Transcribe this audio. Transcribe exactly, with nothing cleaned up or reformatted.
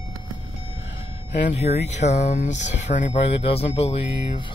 And here he comes, for anybody that doesn't believe.